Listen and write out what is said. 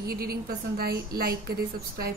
ये रीडिंग पसंद I like करें, सब्सक्राइब।